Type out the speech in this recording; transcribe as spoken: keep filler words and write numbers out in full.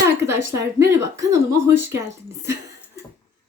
Arkadaşlar merhaba, kanalıma hoş geldiniz.